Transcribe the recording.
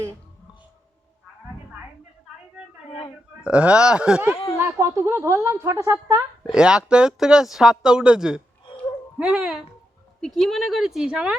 হ্যাঁ। না, কতগুলো ধরলাম, ছটা সাতটা। একটা এর থেকে সাতটা উঠেছে। হ্যাঁ, তুই কি মনে করেছিস আমার?